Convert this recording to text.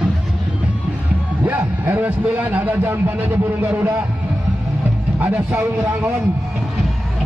Ya, RW 9 ada jambanannya burung Garuda, ada saung rangon.